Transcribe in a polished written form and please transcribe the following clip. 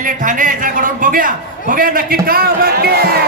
ठाणे याच्याकडून. बघूया बघूया नक्की का बाकी.